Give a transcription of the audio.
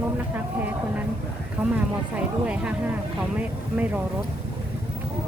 นบนะคะ แพ้คนนั้นเขามามอไซค์ด้วยฮ่าฮ่าเขาไม่รอรถ